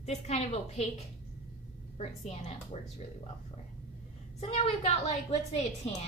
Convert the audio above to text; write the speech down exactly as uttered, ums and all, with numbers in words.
This kind of opaque burnt sienna works really well for it. So now we've got, like, let's say a tan.